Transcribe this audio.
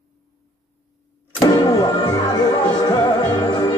Ooh, I lost her.